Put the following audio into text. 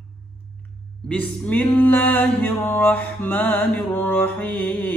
Bismillahirrahmanirrahim.